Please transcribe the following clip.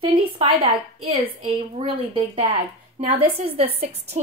Fendi Spy Bag is a really big bag. Now this is the 16.